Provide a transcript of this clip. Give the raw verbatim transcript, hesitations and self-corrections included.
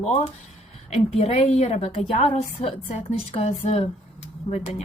Ен Пі Рей, Ребека Ярос. Це книжка з видання.